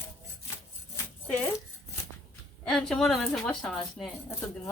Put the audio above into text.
এখন সে মনে হয় বর্ষা মাস নে এতদিন।